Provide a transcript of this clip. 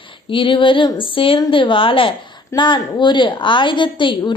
இருவரும் சேர்ந்து வாழ நான் ஒரு ஆயுதத்தை.